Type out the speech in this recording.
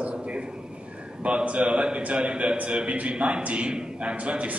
But let me tell you that between 19 and 24.